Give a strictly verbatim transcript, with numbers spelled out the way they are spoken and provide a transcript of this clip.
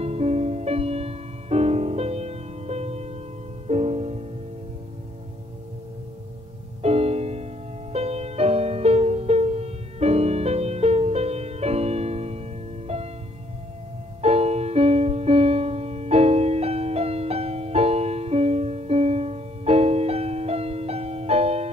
(no speech)